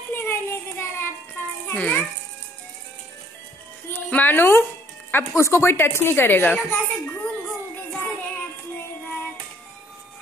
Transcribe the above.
मानू अब उसको कोई टच नहीं करेगा। घूम घूम के जा रहे हैं अपने घर।